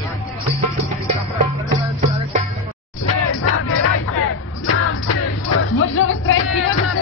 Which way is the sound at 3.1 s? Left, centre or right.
Left.